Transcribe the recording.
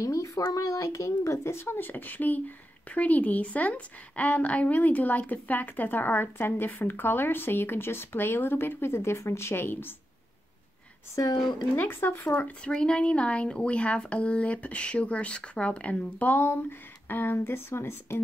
For my liking, but this one is actually pretty decent, and I really do like the fact that there are 10 different colors, so you can just play a little bit with the different shades. So next up for $3.99 we have a lip sugar scrub and balm, and this one is in